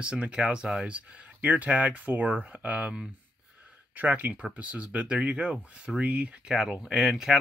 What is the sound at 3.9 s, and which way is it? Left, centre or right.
Speech, right.